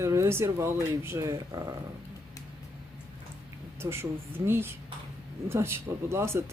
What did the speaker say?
Розірвала і вже то, що в ній почало вилазити.